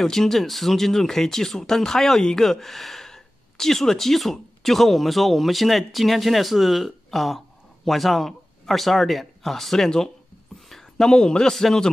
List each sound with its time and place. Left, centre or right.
0.0 s speech: centre
10.7 s a sound: centre
11.5 s a man's voice: centre